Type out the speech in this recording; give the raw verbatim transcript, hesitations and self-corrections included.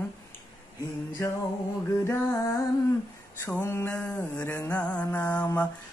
हिनजाव गोदान संनो रोङा नामा?